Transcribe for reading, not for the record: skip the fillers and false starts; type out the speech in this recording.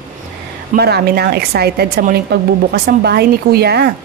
Marami na ang excited sa muling pagbubukas ng bahay ni Kuya.